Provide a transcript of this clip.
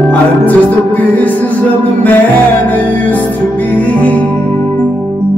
I'm just the pieces of the man I used to be.